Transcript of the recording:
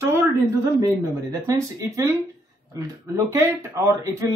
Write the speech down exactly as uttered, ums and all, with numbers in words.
Stored into the main memory. That means it will locate or it will